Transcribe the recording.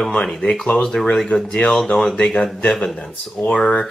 Money. They closed a really good deal, they got dividends. Or